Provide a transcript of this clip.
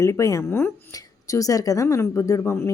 వెళ్ళిపోయాము. చూసారు కదా, మనం బుద్ధుడు బొమ్మ.